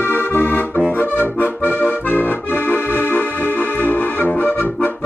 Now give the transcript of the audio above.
(no speech)